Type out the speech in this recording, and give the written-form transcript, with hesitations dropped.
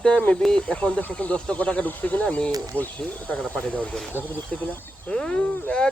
Maybe এখন দেখো 10 লক্ষ টাকা ঢুকছে কিনা, আমি বলছি টাকাটা পাঠিয়ে দেওয়ার জন্য, দেখো তো ঢুকছে কিনা।